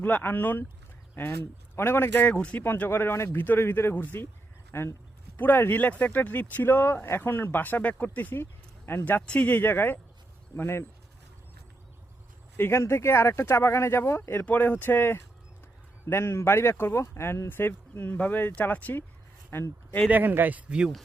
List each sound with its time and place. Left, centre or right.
0.0 s speech: left
2.3 s speech: centre
2.6 s speech: left
12.5 s speech: left
20.1 s speech: right